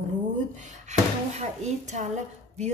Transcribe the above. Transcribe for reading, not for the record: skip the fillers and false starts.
Huruud. Xaggan waxaa ii taala biyo.